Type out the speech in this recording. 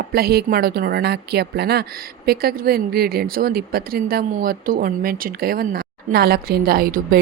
ಹಪ್ಪಳ ಹೇಗೆ ಮಾಡೋದು ನೋಡೋಣ. ಅಕ್ಕಿ ಹಪ್ಪಳನ ಬೇಕಾಗಿರುವ ಇಂಗ್ರೀಡಿಯೆಂಟ್ಸು ಒಂದು 20ರಿಂದ 30 ಒಣಮೆಣ್ಸಿನ್ಕಾಯಿ, ಒಂದು 4ರಿಂದ 5.